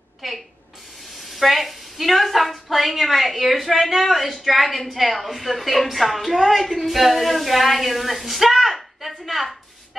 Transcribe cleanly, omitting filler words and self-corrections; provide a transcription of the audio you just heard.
Okay, Brent, do you know what song's playing in my ears right now? It's Dragon Tales, the theme song. Dragon Go to Dragon. Stop! That's enough.